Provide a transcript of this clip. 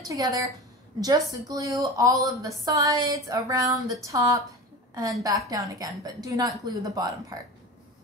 Together, just glue all of the sides around the top and back down again, but do not glue the bottom part.